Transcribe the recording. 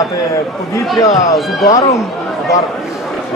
Повітря з ударом. Удар.